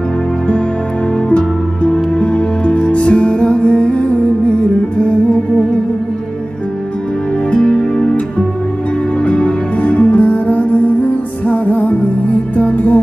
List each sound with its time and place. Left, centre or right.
1.3 s music: left
7.5 s music: left
9.2 s music: left
11.4 s music: left